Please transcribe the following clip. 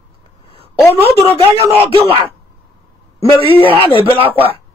Ọ na o doro gị anya na ọ gị nwa mere ihe ha na-ebele akwa.